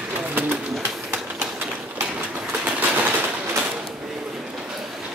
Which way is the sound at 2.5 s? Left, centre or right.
Right.